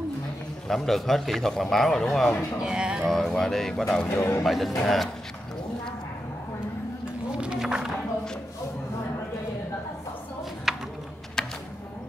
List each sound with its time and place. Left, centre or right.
0.7 s a man's voice: centre
2.6 s speech: centre
3.1 s a man's voice: centre
4.1 s speech: left
4.5 s a man's voice: centre
7.3 s a sound: centre
10.7 s clip-clop: centre
11.4 s music: centre